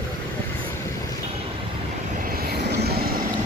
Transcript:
(no speech)